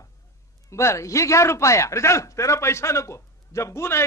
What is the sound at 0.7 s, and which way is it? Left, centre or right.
A man's voice, left.